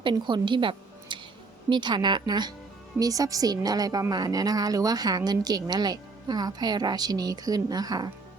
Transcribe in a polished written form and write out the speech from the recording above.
เป็นคนที่แบบ มีฐานะนะ มีทรัพย์สินอะไรประมาณนี้นะคะ หรือว่าหาเงินเก่งนั่นแหละนะคะไพ่ราชินีขึ้นนะคะ